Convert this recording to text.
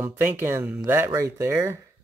I'm thinking that right there.